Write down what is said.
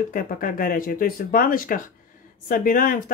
Жидкое пока горячее. То есть в баночках собираем в